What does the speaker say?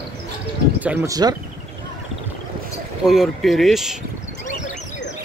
تاع المتجر، طيور perruche.